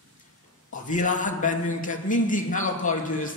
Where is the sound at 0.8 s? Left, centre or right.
Left.